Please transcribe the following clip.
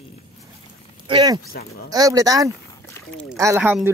Boleh tahan. Alhamdulillah.